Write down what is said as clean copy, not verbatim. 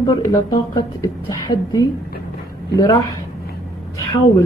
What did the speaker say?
إلى طاقة التحدي اللي راح تحاول.